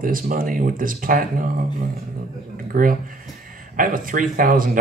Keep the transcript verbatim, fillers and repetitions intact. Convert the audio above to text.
This money with this platinum, uh, the grill. I have a three thousand.